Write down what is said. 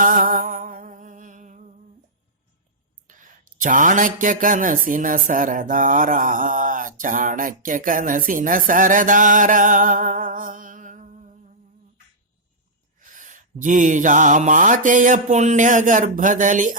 ಚಾಣಕ್ಯ ಕನಸಿನ ಸರದಾರ, ಚಾಣಕ್ಯ ಕನಸಿನ ಸರದಾರ. ಜೀಜಾಮಾತೆಯ ಪುಣ್ಯ ಗರ್ಭದಲ್ಲಿ.